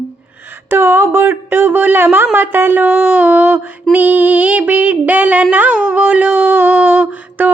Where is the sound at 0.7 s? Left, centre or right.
Right.